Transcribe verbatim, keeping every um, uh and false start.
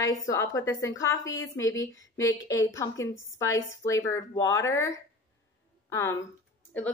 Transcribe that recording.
So I'll put this in coffees, maybe make a pumpkin spice flavored water. Um, it looks